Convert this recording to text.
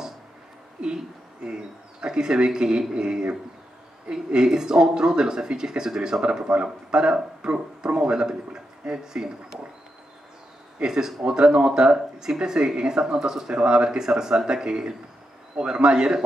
Y aquí se ve que es otro de los afiches que se utilizó para promover la película. Siguiente, por favor. Esta es otra nota. Siempre en estas notas ustedes van a ver que se resalta que el Obermayer,